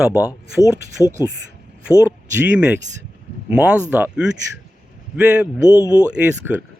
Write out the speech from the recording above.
Araba Ford Focus, Ford C-Max, Mazda 3 ve Volvo S40.